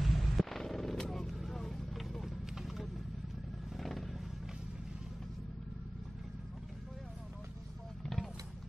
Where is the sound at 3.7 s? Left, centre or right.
Centre.